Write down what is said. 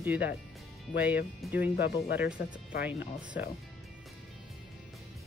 Do that way of doing bubble letters, that's fine also.